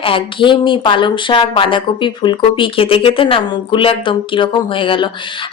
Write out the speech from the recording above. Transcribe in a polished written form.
একঘেয়েমি পালং শাক, বাঁধাকপি, ফুলকপি খেতে খেতে না মুখগুলো একদম কীরকম হয়ে গেল।